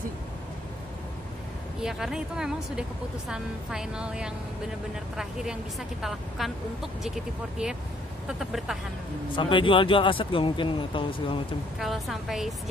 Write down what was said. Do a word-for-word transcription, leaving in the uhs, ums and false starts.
Iya, karena itu memang sudah keputusan final yang benar-benar terakhir yang bisa kita lakukan untuk J K T empat delapan tetap bertahan. Sampai jual-jual aset gak mungkin atau segala macam? Kalau sampai